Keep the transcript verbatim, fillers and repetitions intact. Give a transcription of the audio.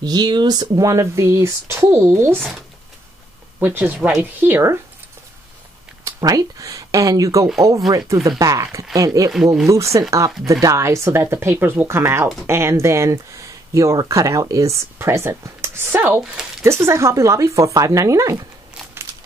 Use one of these tools, which is right here, right? And you go over it through the back, and it will loosen up the die so that the papers will come out, and then your cutout is present. So this was at Hobby Lobby for five ninety-nine.